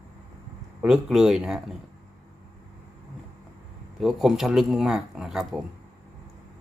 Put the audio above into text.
ลึกเลยนะฮะนี่ ถือว่าคมชัดลึกมากๆนะครับผม